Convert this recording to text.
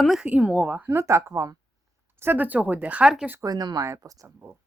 Них і мова. Ну так вам. Все до цього йде. Харківської немає по Стамбулу.